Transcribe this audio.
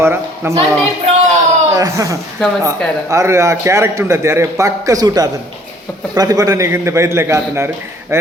ನಮ್ಮ ನಮಸ್ಕಾರ. ಆರು ಆ ಕ್ಯಾರೆಕ್ಟರ್ ಉಂಡತ್ತೆ ಅರೆ ಪಕ್ಕ ಸೂಟ್ ಆತನು ಪ್ರತಿಭಟನೆಗೆ ಹಿಂದೆ ಬೈದ್ಲೆಕ್ಕ ಆತನಾರು.